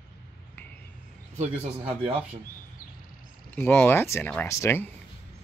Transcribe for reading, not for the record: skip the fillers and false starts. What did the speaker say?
I feel like this doesn't have the option. Well, that's interesting.